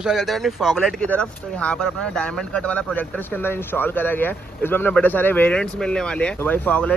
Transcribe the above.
चलते हैं अपनी फॉगलाइट की तरफ। तो यहाँ पर अपना डायमंड कट वाला प्रोजेक्टर इसके अंदर इंस्टॉल करा गया है। इसमें अपने बड़े सारे वेरिएंट्स मिलने वाले हैं। तो भाई फॉगलाइट।